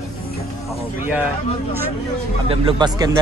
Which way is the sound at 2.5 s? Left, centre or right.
Centre.